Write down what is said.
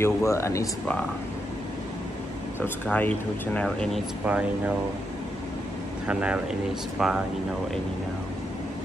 Viewer and Spa. Subscribe to channel any spa, channel any spa, any now.